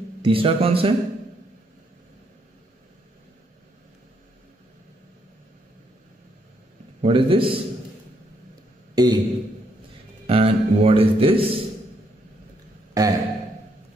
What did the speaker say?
तीसरा कौन सा है? What is this? A. And what is this? A.